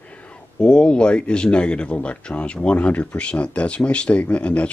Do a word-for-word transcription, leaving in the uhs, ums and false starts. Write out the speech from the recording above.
All light is negative electrons, one hundred percent. That's my statement, and that's